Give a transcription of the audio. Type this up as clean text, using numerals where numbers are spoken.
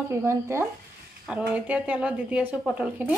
Refine তেল। আৰু এতিয়া তেলত দি দি আছোঁ পটলখিনি।